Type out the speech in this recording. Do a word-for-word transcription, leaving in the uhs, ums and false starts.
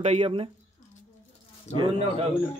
उठाई आपने?